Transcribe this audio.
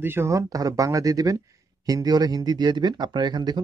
হন তাহলে বাংলা দিয়ে দিবেন, হিন্দি হলে হিন্দি দিয়ে দিবেন। আপনারা এখানে দেখুন।